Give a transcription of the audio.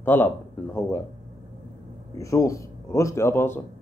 طلب إن هو يشوف رشدي أباظة.